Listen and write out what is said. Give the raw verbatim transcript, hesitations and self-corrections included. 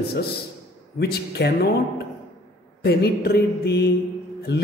Which cannot penetrate the.